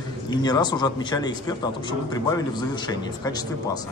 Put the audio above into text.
И не раз уже отмечали эксперты о том, что вы прибавили в завершении в качестве паса.